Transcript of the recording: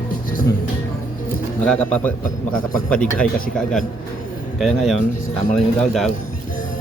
Makakapagpadighay kasi kaagad. Kaya ngayon, tama lang yung daldal.